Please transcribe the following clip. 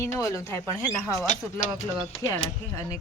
એનું ઓલું થાય, પણ હે ને હાવ અસુટ લવક લવક થયા રાખે અને.